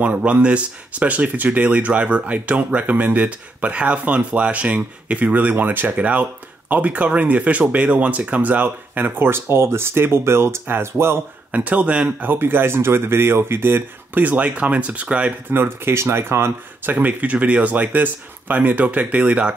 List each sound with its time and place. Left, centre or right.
0.0 s speech: right
11.5 s speech: right
12.3 s speech: right
14.3 s speech: right
15.5 s speech: right
16.9 s speech: right